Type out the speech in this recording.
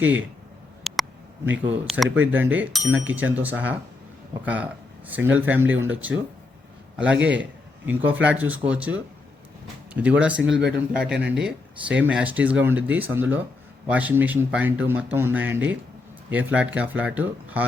మీకు సరిపోయిద్దండి. చిన్న కిచెన్తో సహా ఒక సింగిల్ ఫ్యామిలీ ఉండొచ్చు. అలాగే ఇంకో ఫ్లాట్ చూసుకోవచ్చు. ఇది కూడా సింగిల్ బెడ్రూమ్ ఫ్లాటేనండి. సేమ్ యాస్టీస్గా ఉండిద్ది. సందులో washing machine point మొత్తం ఉన్నాయండి. ఏ ఫ్లాట్కి ఆ ఫ్లాట్. హాల్.